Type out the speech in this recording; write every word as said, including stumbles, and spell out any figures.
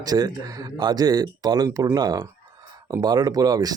છે. આજે પાલનપુરના બારડપુરા વિસ્તાર.